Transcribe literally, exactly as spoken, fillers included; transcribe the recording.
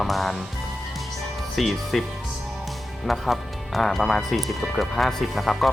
ระมาณ สี่สิบ นะครับอ่าประมาณ สี่สิบเกือบเกือบห้าสิบ นะครับก็